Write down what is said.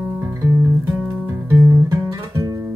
(no speech)